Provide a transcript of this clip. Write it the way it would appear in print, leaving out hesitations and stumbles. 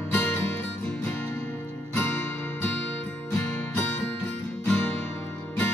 (no speech)